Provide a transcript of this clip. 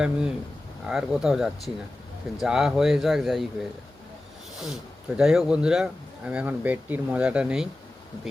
আমি আর কোথাও যাচ্ছি না, যা হয়ে যাক যাই হয়ে যাক। তো যাই হোক বন্ধুরা, আমি এখন বেডটির মজাটা নেই।